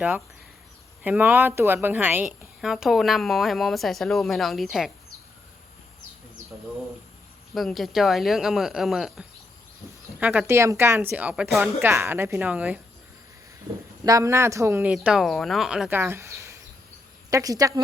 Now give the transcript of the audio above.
ดอก ให้หมอตรวจเบิ่งให้เฮาโทรนำหมอให้หมอมาใส่สโลมให้น้องดีแท็ก เบิ่งจะจอยเรื่องอเมอเอเมอ เฮาก็เตรียมการสิออกไปถอนกะได้พี่น้องเอ้ย ดำหน้าทงนี่ต่อเนาะแล้วก็ จักสิจัก